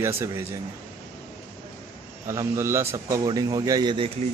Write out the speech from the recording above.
से भेजेंगे। अल्हम्दुलिल्लाह सबका बोर्डिंग हो गया, ये देख लीजिए।